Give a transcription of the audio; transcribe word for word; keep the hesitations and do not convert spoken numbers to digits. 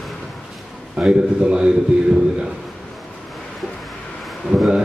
ആയിരത്തി തൊള്ളായിരത്തി എഴുപതിലാണ്. നമ്മുടെ.